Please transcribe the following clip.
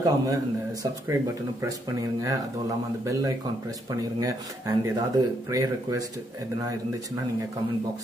மறக்காம அந்த சப்ஸ்கிரைப் பட்டனை ப்ரெஸ் பண்ணிருங்க. அதுவும் இல்லாமல் அந்த bell icon press பண்ணிருங்க. அண்ட் ஏதாவது ப்ரேயர் ரெக்வெஸ்ட் எதுனா இருந்துச்சுன்னா நீங்கள் கமெண்ட் பாக்ஸ்.